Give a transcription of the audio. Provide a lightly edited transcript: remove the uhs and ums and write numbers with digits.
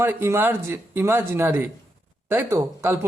Imaginary, তাই তো? কাল্পনিক।